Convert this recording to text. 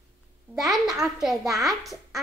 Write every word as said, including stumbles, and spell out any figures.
Then after that,